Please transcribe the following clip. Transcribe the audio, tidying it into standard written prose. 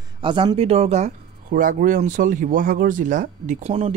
আজানপীৰ দৰগাহ, সুৰাগুৰি অঞ্চল, শিৱসাগৰ জিলা, দিখৌ নদী।